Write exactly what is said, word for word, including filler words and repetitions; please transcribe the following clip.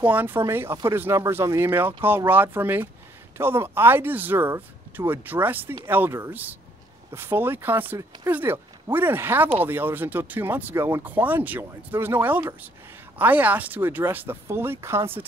Quan for me. I'll put his numbers on the email. Call Rod for me. Tell them I deserve to address the elders, the fully constituted. Here's the deal. We didn't have all the elders until two months ago when Quan joined. There was no elders. I asked to address the fully constituted.